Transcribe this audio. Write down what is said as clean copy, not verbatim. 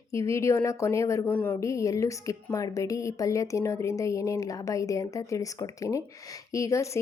ಈ ವಿಡಿಯೋನ ಕೊನೆವರೆಗೂ ನೋಡಿ, ಎಲ್ಲೂ ಸ್ಕಿಪ್ ಮಾಡಬೇಡಿ. ಈ ಪಲ್ಯ ತಿನ್ನೋದ್ರಿಂದ ಏನೇನು ಲಾಭ ಇದೆ ಅಂತ ತಿಳಿಸ್ಕೊಡ್ತೀನಿ. ಈಗ.